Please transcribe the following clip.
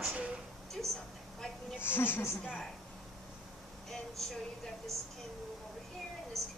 To do something, like manipulate this guy and show you that this can move over here and this can